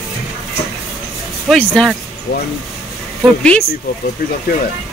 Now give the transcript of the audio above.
What is that? One. 4 piece? For per piece, okay, right?